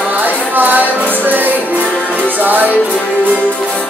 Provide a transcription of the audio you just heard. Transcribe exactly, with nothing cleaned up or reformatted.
Life I will stay here beside you.